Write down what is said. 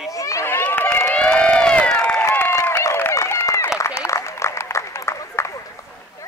Yeah, Case.